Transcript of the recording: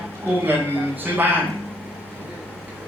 กู้เงินซื้อบ้าน